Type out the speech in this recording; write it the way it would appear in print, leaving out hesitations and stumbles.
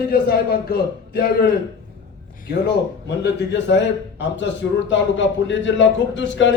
दिघे साहेबांक त्यावेळेस गेलो, म्हणलं दिघे साहेब, आमचा शिरूर तालुका, पुणे जिल्हा खूप दुष्काळी.